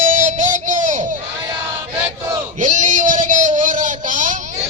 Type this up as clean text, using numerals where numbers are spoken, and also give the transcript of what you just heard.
ಬೇಕು. ಎಲ್ಲಿವರೆಗೆ ಹೋರಾಟ?